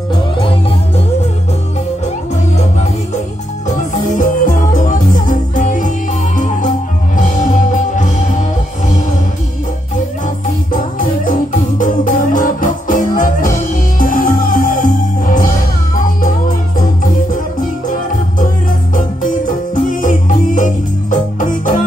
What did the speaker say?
Wayah balik masih bobo cantik. Masih bae judi juga mabok dilakoni. Kaya wong suci tapi ngarep beras petir. Iki.